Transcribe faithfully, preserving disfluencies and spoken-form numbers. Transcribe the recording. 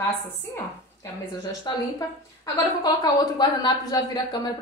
Passa assim, ó, que a mesa já está limpa. Agora eu vou colocar o outro guardanapo e já vira a câmera.